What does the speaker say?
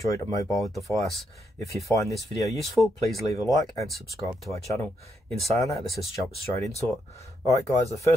Android mobile device. If you find this video useful, please leave a like and subscribe to our channel. In saying that, let's just jump straight into it. Alright guys, the first